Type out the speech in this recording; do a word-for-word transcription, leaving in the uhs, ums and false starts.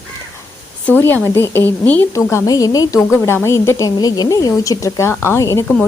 சூர்யா வந்து, நீயும் தூங்காமல் என்னையும் தூங்க விடாமல் இந்த டைமில் என்ன யோசிச்சுட்டு இருக்க? ஆ எனக்கு.